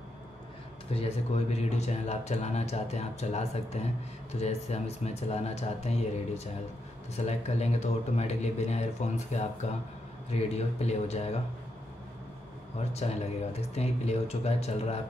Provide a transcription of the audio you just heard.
तो फिर जैसे कोई भी रेडियो चैनल आप चलाना चाहते हैं आप चला सकते हैं। तो जैसे हम इसमें चलाना चाहते हैं ये रेडियो चैनल, तो सेलेक्ट कर लेंगे तो ऑटोमेटिकली बिना एयरफोन्स के आपका रेडियो प्ले हो जाएगा और चलने लगेगा। देखते हैं प्ले हो चुका है, चल रहा है।